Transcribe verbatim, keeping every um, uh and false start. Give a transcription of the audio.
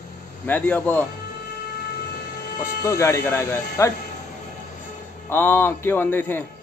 म्यादी अब कस्तो गाडी गराएको यार। अँ के भन्दै थिएँ।